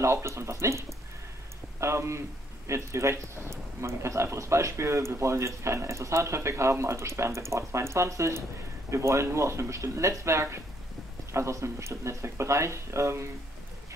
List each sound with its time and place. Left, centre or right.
0.0 s a man's voice: right